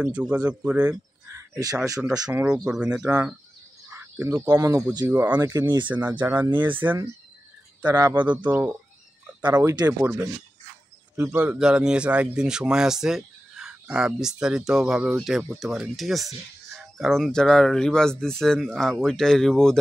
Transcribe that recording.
যোগাযোগ করে এই সাজেশনটা সংগ্রহ করবেন। এটা কিন্তু কমন উপযোগী, অনেকে নিয়েছেন, আর যারা নিয়েছেন তারা আপাতত তারা ওইটাই পড়বেন। পিপল যারা নিয়েছেন একদিন সময় আছে, বিস্তারিতভাবে ওইটাই পড়তে পারেন, ঠিক আছে? কারণ যারা রিভার্স দিচ্ছেন ওইটাই রিভিউ।